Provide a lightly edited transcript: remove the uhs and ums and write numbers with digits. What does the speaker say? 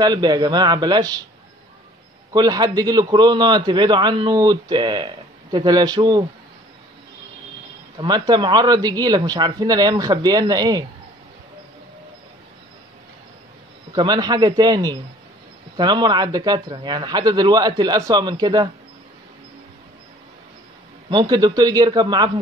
سلبي يا جماعة، بلاش كل حد يجيله كورونا تبعدوا عنه، تتلاشوه. طب ما انت معرض يجيلك، مش عارفين الأيام مخبيالنا إيه. وكمان حاجة تاني، التنمر على الدكاترة. يعني حتى دلوقتي الأسوأ من كده، ممكن الدكتور يجي يركب معاك.